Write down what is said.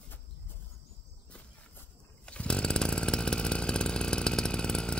(no speech)